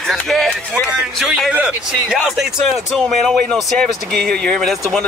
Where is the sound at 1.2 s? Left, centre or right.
Centre.